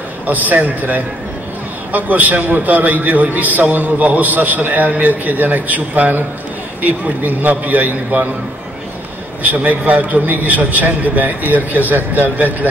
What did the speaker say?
A szentre. Akkor sem volt arra idő, hogy visszavonulva hosszasan elmélkedjenek csupán, épp úgy, mint napjainkban. És a megváltó mégis a csendben érkezett el.